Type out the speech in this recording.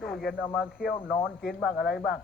ตู้เย็นเอามาเคี้ยวนอนกินบ้างอะไรบ้าง